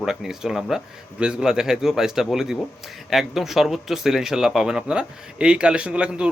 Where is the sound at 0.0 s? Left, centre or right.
Centre.